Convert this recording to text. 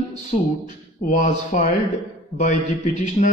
Suit was filed by the petitioner.